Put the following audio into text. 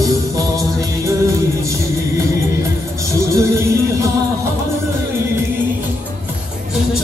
拥抱着你的离去，数着一行行的泪滴。